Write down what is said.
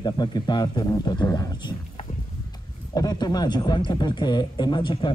Da qualche parte è venuto a trovarci. Ho detto magico anche perché è magica.